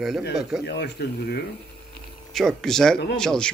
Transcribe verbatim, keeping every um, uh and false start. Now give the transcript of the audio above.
Bakın. Evet, yavaş döndürüyorum. Çok güzel Tamam mı? çalışma.